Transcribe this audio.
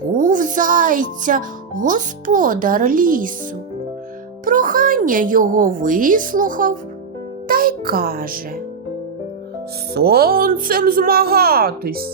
Був зайця господар лісу. Прохання його вислухав та й каже: Сонцем змагатись.